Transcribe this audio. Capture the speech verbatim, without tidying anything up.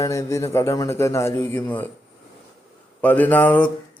ഇതിന് കടമെടുക്കാൻ ആലോചിക്കുന്നത്. പതിനാറ്.